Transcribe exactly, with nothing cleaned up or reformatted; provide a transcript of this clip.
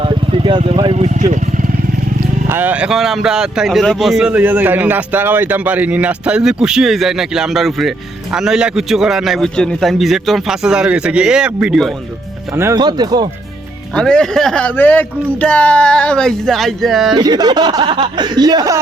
ঠিক আছে ভাই, বুঝছো। আহ, এখন আমরা তাইলে দেখি আমরা বসে লইয়া যাই। তাই নাস্তা খাওয়াইতাম পারিনি, নাস্তা যদি খুশি হয়ে যায় নাকি আমরার উপরে, আর নইলা কিচ্ছু করার নাই, বুঝছো নি? তাই বিজেট তখন পাঁচ হাজার হয়ে গেছে কি এক ভিডিও। কত দেখো। আমি আমি কোনটা পাইছি আইসা। ইয়া।